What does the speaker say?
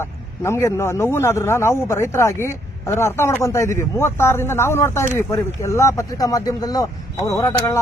ನಮಗೆ ನೋವು. ಅದನ್ನ ನಾವು ಒಬ್ಬ ರೈತರಾಗಿ ಅದನ್ನ ಅರ್ಥ ಮಾಡ್ಕೊಂತಾ ಇದೀವಿ. 36ರಿಂದ ನಾವು ನೋಡ್ತಾ ಇದೀವಿ, ಎಲ್ಲಾ ಪತ್ರಿಕಾ ಮಾಧ್ಯಮದಲ್ಲೂ ಅವರ ಹೋರಾಟಗಳನ್ನ.